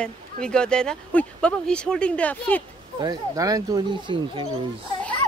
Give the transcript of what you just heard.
We go there na. Uy, Baba, he's holding the feet. I don't do anything, kangaroos.